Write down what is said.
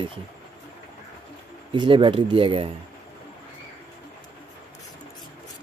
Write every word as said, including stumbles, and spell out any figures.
देखिए, इसलिए बैटरी दिया गया है।